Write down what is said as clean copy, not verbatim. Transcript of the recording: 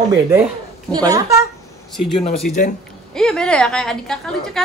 Oh beda ya mukanya? Beda apa? Si Jun sama si Jen. Iya beda ya, kayak adik kakak lucu kan?